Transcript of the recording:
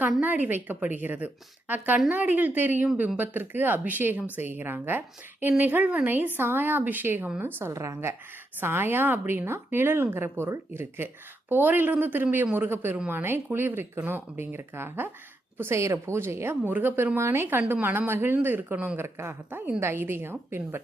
கண்ணாடி வைக்கப்படுகிறது. அக்கண்ணாடியில் தெரியும் பிம்பத்திற்கு அபிஷேகம் செய்கிறாங்க. இந்நிகழ்வினை சாயாபிஷேகம்னு சொல்கிறாங்க. சாயா அப்படின்னா நிழலுங்கிற பொருள் இருக்குது. போரிலிருந்து திரும்பிய முருகப்பெருமானை குளிர்விக்கணும் அப்படிங்கிறக்காக செய்கிற பூஜையை முருகப்பெருமானை கண்டு மனமகிழ்ந்து இருக்கணுங்கிறக்காகத்தான் இந்த ஐதீகம்.